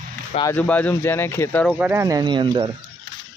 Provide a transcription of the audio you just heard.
આજુબાજુ જેને ખેતરો કર્યા ને એની અંદર.